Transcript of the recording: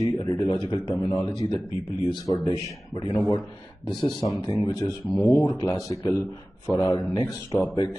A radiological terminology that people use for dish. But you know what? This is something which is more classical for our next topic.